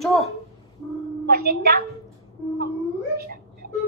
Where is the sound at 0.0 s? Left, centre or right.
Centre.